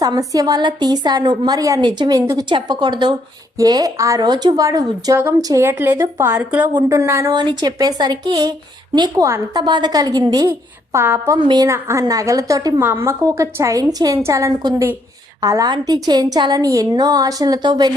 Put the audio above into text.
సమస్య వల్ల తీశాను. మరి ఆ నిజం ఎందుకు చెప్పకూడదు? ఆ రోజు వాడు ఉద్యోగం చేయట్లేదు, పార్కులో ఉంటున్నాను అని చెప్పేసరికి నీకు అంత బాధ కలిగింది. పాపం మీనా ఆ నగలతోటి మా అమ్మకు ఒక చైన్ చేయించాలనుకుంది. అలాంటి చేయించాలని ఎన్నో ఆశలతో వెళ్ళి.